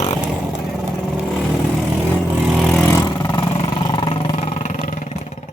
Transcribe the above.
(no speech)